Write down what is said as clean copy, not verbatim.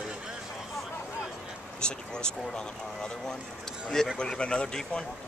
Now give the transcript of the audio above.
You said you would have scored on another one? Would it have been another deep one?